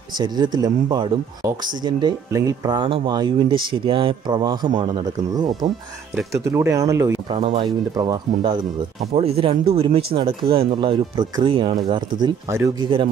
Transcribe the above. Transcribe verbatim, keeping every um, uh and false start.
ശരീരത്തിലെമ്പാടും ഓക്സിജൻ്റെ അല്ലെങ്കിൽ പ്രാണവായുവിൻ്റെ ശരിയായ പ്രവാഹമാണ് നടക്കുന്നത്. ഒപ്പം രക്തത്തിലൂടെയാണല്ലോ ഈ പ്രാണവായുവിൻ്റെ പ്രവാഹം ഉണ്ടാകുന്നത്. അപ്പോൾ ഇത് രണ്ടും ഒരുമിച്ച് നടക്കുക എന്നുള്ള ഒരു പ്രക്രിയയാണ് യഥാർത്ഥത്തിൽ ആരോഗ്യകരമായ.